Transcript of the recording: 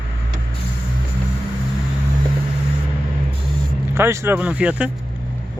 Kaç lira bunun fiyatı?